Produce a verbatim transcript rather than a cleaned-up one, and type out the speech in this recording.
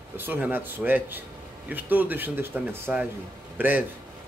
Eu sou Renato Suete e estou deixando esta mensagem breve.